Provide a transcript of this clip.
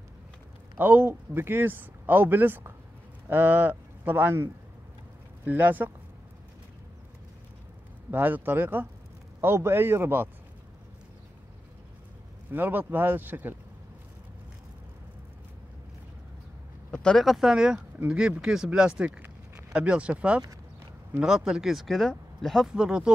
أو بكيس أو بلصق، طبعا اللاصق بهذه الطريقة، أو بأي رباط نربط بهذا الشكل. الطريقة الثانية نجيب كيس بلاستيك أبيض شفاف، نغطي الكيس كذا لحفظ الرطوبة.